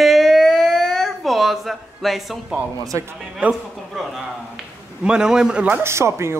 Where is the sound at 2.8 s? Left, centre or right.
Right.